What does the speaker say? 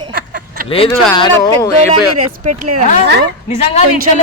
లేదు. కొంచెం కూడా పెద్దోళ్ళని రెస్పెక్ట్ లేదా నీకు? నిజంగా. కొంచెం.